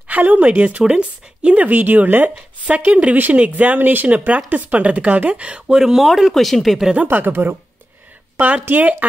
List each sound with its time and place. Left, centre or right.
0.1 s speech: right
5.8 s speech: centre
7.0 s speech: right
8.4 s speech: right